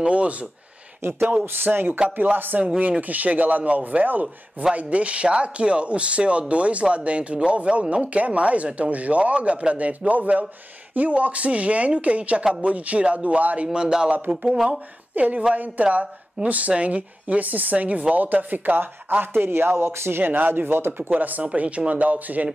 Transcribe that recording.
Venoso. Então o sangue, o capilar sanguíneo que chega lá no alvéolo, vai deixar aqui, ó, o CO2 lá dentro do alvéolo, não quer mais, então joga para dentro do alvéolo, e o oxigênio que a gente acabou de tirar do ar e mandar lá para o pulmão, ele vai entrar no sangue e esse sangue volta a ficar arterial, oxigenado, e volta para o coração para a gente mandar o oxigênio.